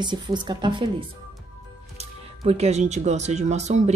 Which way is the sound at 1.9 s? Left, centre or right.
Centre.